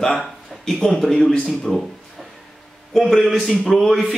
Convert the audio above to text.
Tá? E comprei o Listing Pro. Comprei o Listing Pro e